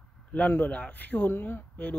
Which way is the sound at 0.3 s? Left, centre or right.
Left.